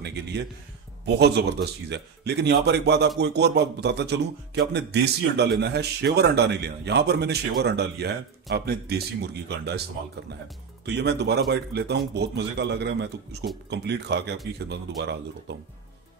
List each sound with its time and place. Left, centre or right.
0.0 s a sound: right
1.0 s speech: right
10.9 s speech: right